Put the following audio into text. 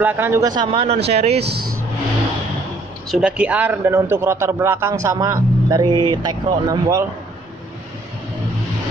Belakang juga sama non series, sudah QR, dan untuk rotor belakang sama dari Tekro 6 volt.